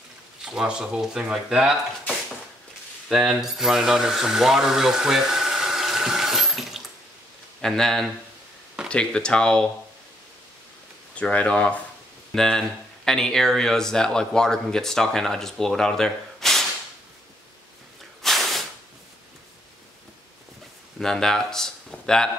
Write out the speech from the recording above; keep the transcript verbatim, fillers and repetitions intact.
Just wash the whole thing like that. Then run it under some water real quick. And then take the towel, dry it off. And then any areas that like water can get stuck in, I just blow it out of there. And then that's that.